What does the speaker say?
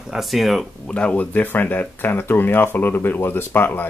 I seen that was different that kind of threw me off a little bit was the spotlight.